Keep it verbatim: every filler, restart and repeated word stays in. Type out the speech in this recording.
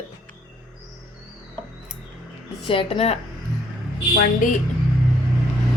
ചേട്ടന് വണ്ടി.